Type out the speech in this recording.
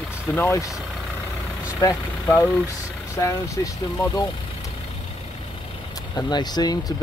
It's the nice spec Bose sound system model, and they seem to